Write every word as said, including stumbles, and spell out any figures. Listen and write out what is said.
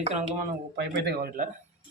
ఇక్కడ మనం పైప్ అయితే కావాలి ఇట్లా.